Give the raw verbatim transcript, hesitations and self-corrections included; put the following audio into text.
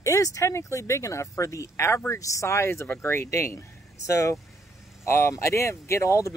Is technically big enough for the average size of a Great Dane. So, um, I didn't get all the